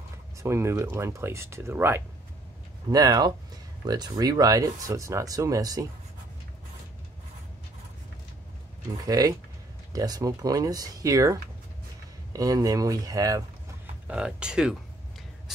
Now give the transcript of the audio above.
So we move it one place to the right. Now, let's rewrite it so it's not so messy. Okay, decimal point is here, and then we have 2.